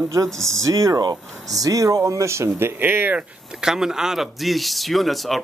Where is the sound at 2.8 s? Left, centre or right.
Right.